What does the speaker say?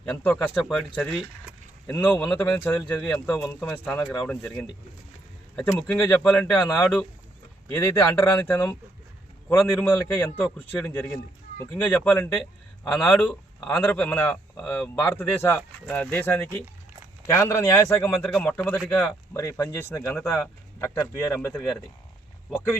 ఎంతో కష్టపడి చదివి, ఎన్నో ఉన్నతమైన చదువులు చదివి ఎంతో ఉన్నతమైన స్థానానికి రావడం జరిగింది. అయితే ముఖ్యంగా చెప్పాలంటే ఆనాడు ఏదైతే అంటరానితనం, కుల నిర్మూలనకే ఎంతో కృషి చేయడం జరిగింది. ముఖ్యంగా చెప్పాలంటే ఆనాడు మన భారతదేశానికి కేంద్ర న్యాయశాఖ మంత్రిగా మొట్టమొదటిగా మరి పనిచేసిన ఘనత డాక్టర్ బిఆర్ అంబేద్కర్ గారిది. ఒక్క.